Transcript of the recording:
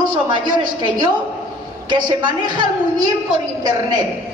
Incluso mayores que yo, que se manejan muy bien por internet.